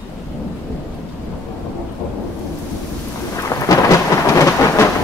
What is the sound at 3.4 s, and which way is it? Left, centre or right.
Thunder, left.